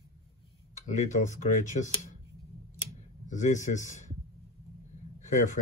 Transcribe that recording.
Little scratches. This is half.